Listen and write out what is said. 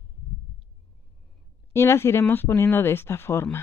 Y las iremos poniendo de esta forma.